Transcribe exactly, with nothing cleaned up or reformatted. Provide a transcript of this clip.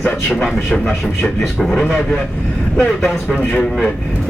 Zatrzymamy się w naszym siedlisku w Runowie, no i tam spędzimy.